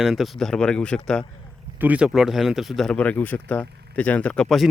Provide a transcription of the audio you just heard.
नंतर सुद्धा हरभरा घेऊ शकता. तुरीचा प्लॉट झाल्यानंतर सुद्धा हरभरा घेऊ शकता. त्याच्यानंतर कपाशी.